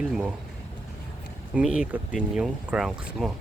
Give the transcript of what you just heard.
Mo, umiikot din yung cranks mo.